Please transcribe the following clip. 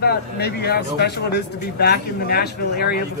About maybe how special it is to be back in the Nashville area.